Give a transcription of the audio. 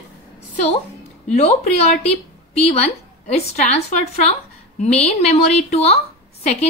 So low priority P1 is transferred from main memory to a secondary.